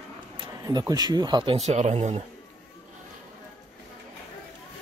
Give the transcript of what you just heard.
هذا كل شيء وحاطين سعره هنا.